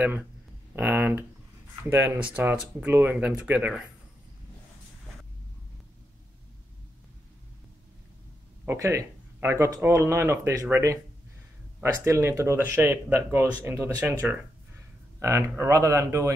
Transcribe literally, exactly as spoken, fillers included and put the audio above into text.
Them and then start gluing them together. Okay, I got all nine of these ready. I still need to do the shape that goes into the center. And rather than doing